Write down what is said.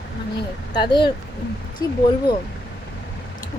মানে তাদের কি বলবো।